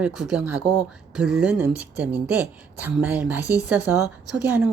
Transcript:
구경하고 들른 음식점인데 정말 맛이 있어서 소개하는.